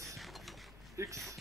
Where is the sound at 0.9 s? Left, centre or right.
Right.